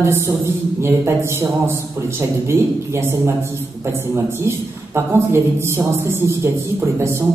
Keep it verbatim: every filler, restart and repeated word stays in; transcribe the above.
De survie, il n'y avait pas de différence pour les Child B, qu'il y ait un saignement actif ou pas de saignement actif. Par contre, il y avait une différence très significative pour les patients.